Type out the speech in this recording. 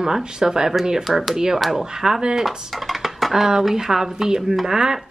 Much, so if I ever need it for a video, I will have it. We have the matte.